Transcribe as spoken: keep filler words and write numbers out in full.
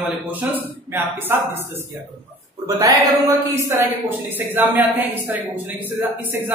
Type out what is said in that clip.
वाले क्वेश्चंस मैं आपके साथ डिस्कस किया करूंगा और बताया करूंगा कि इस तरह के क्वेश्चन इस एग्जाम में आते हैं, इस तरह के क्वेश्चन इस एग्जाम।